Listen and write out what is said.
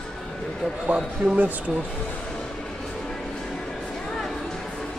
এটা পারফিউমের স্টোর।